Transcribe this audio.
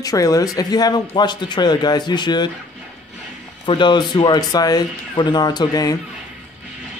Trailers. If you haven't watched the trailer, guys, you should. For those who are excited for the Naruto game.